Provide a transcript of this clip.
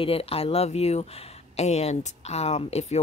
I love you. And if you're